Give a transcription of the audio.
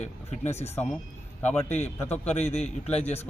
Fitness ఇస్తాము. కాబట్టి ప్రతి ఒక్కరు ఇది యూటిలైజ్ చేసుకో.